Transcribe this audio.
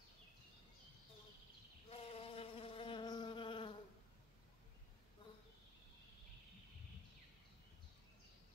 (no speech)